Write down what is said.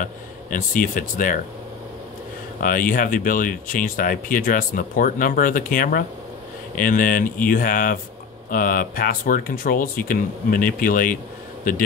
And see if it's there. You have the ability to change the IP address and the port number of the camera. And then you have password controls. You can manipulate the